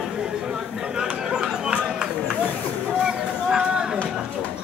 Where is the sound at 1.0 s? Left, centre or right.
Centre.